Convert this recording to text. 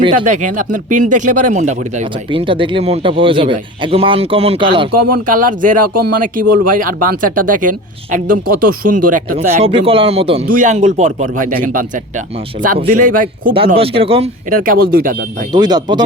প্রিন্টটা দেখেন, আপনার প্রিন্ট দেখলে পারে মনটা ভরে যাবে ভাই। পিনটা দেখলে মনটা ভরে যাবে, একদম uncommon colour. Uncommon colour যেরকম, মানে কি বলবো ভাই। আর বাঞ্চারটা দেখেন একদম কত সুন্দর একটা, একদম সবরি কলার মতন। দুই আঙ্গুল পর পর ভাই দেখেন বাঞ্চারটা, চাপ দিলেই ভাই খুব দাঁত বয়স কিরকম? এটার কেবল দুইটা দাঁত ভাই। দুই দাঁত। প্রথম।